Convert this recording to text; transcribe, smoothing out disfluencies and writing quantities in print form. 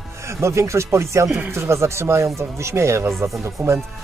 No większość policjantów, którzy was zatrzymają, to wyśmieje was za ten dokument.